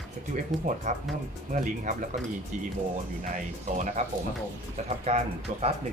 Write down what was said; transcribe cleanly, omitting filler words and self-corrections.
Skill เอ็กซ์หมดครับเมื่อลิงก์ครับแล้วก็มี GEVO อยู่ใน soul นะครับผม ครับผม จะทำการจั่วการ์ด